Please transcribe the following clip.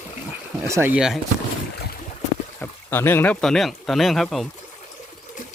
ใส่เหยื่อให้ ครับต่อเนื่องครับต่อเนื่องต่อเนื่องครับผม